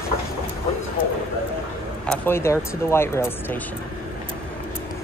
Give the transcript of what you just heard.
Halfway there to the light rail station.